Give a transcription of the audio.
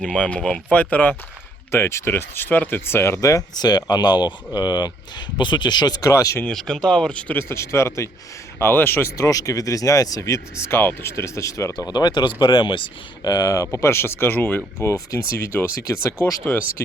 Знімаємо вам файтера Т-404 CRD, це аналог, по суті, щось краще, ніж Кентавр 404, але щось трошки відрізняється від Скаута 404. Давайте розберемось. По-перше, скажу в кінці відео, скільки це коштує, скільки